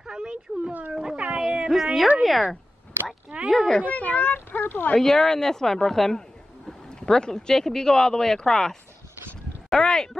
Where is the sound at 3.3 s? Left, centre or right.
Right.